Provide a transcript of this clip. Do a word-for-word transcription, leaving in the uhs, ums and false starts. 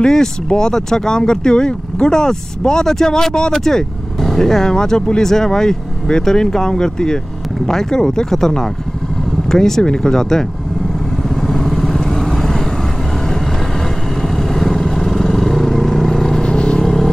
Police बहुत अच्छा काम करती हुई, गुड बहुत अच्छे भाई, बहुत अच्छे। ये हिमाचल पुलिस है भाई, बेहतरीन काम करती है। बाइकर होते खतरनाक, कहीं से भी निकल जाते हैं।